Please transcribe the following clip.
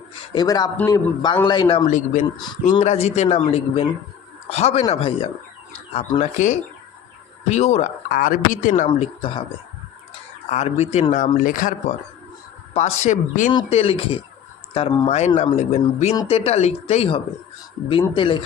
এবার আপনি বাংলায় নাম লিখবেন, ইংরাজিতে নাম লিখবেন, হবে না ভাইজান। আপনাকে পিওর আরবিতে নাম লিখতে হবে। আরবিতে নাম লেখার পর পাশে বিনতে লিখে তার মায়ের নাম লিখবেন। বিনতেটা লিখতেই হবে। বিনতে লেখা।